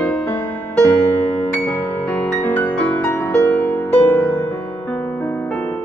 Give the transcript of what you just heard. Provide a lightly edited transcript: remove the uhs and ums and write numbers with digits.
(no speech)